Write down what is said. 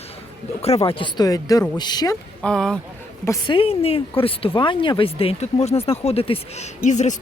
Кроваті стоять дорожче, а басейни, користування, весь день тут можна знаходитись. Із